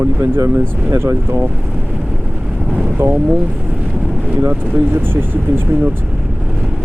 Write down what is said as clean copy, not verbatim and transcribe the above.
Będziemy zmierzać do domu. Ile to wyjdzie? 35 minut.